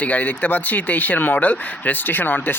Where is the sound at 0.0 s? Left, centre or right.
Left.